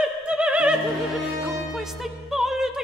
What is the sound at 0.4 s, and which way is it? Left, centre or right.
Opera, centre.